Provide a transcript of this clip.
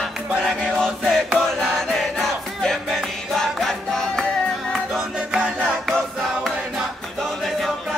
Para que goce con la nena. Bienvenido a Cartagena, donde están las cosas buenas, donde son.